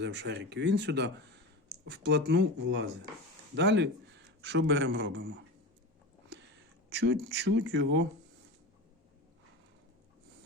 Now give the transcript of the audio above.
Взяв шарик. Він сюди вплотну влазить. Далі що беремо, робимо? Чуть-чуть його.